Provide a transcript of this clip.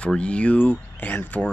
For you and for